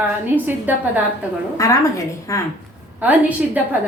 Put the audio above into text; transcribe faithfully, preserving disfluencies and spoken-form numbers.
ನಿಷಿದ್ಧ ಪದಾರ್ಥಗಳು. ಆರಾಮಾಗಿ ಹೇಳಿ. ಹಾಂ. ಅನಿಷಿದ್ಧ ಪದಾರ್ಥ.